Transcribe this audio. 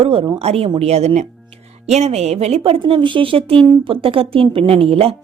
ஒருவரும் அறிய முடியாதுன்னு. எனவே வெளிப்படுத்தின விசேஷத்தின் புத்தகத்தின் பின்னணியில